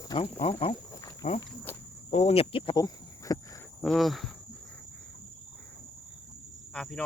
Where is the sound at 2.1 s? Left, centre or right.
Left.